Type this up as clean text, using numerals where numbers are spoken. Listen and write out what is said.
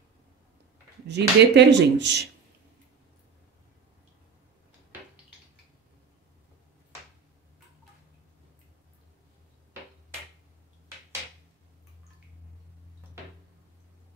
De detergente.